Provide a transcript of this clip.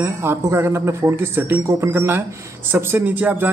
आपको क्या करना है, अपने फ़ोन की सेटिंग को ओपन करना है। सबसे नीचे आप जाएं।